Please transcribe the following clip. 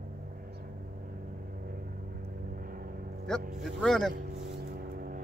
Yep, it's running.